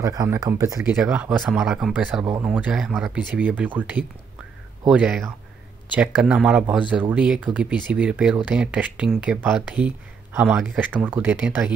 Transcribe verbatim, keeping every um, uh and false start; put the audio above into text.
रखा हमने कंप्रेसर की जगह, बस हमारा कंप्रेसर ऑन हो जाए, हमारा पीसीबी बिल्कुल ठीक हो जाएगा। चेक करना हमारा बहुत ज़रूरी है क्योंकि पीसीबी रिपेयर होते हैं, टेस्टिंग के बाद ही हम आगे कस्टमर को देते हैं ताकि।